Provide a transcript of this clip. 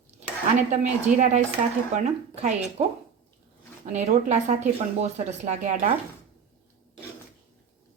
આને તમે જીરા રાઈસ સાથે પણ ખાઈ શકો અને રોટલા સાથે પણ બહુ સરસ લાગે આ દાળ.